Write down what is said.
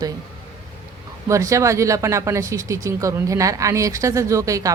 वरच्या बाजूला पण आपण अशी स्टिचिंग करून घेणार आणि एक्स्ट्राचा जो काही कापड.